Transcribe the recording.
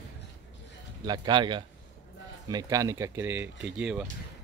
La carga mecánica que lleva.